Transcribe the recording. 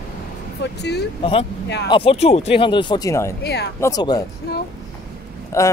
For two? Uh-huh. Yeah. Ah, for two, 349. Yeah. Not so bad. No.